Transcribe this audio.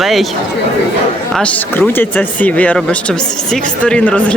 Аж крутяться всі вироби, щоб з всіх сторін розглядати.